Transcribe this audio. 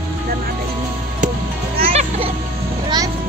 Dan ada ini. Guys.